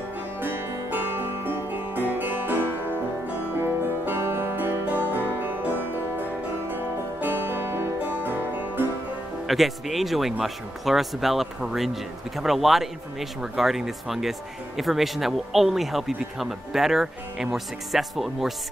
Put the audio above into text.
Okay, so the angel wing mushroom, Pleurocybella porrigens. We covered a lot of information regarding this fungus, information that will only help you become a better and more successful and more